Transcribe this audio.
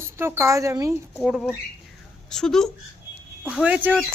সমস্ত কাজ আমি করব। শুধু হয়েছে।